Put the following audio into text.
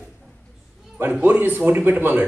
వాడిని కోరి చేసి వండి పెట్టమన్నాడు.